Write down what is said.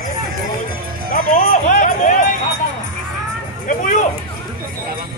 Tá bom, tá bom. É Buiú.